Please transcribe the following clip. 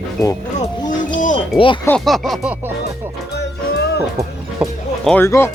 오. 와. 이거?